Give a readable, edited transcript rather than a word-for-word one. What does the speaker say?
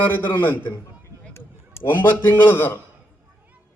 ಇದ್ರ ಅಂತೀನಿ, 9 ತಿಂಗಳದಾರ.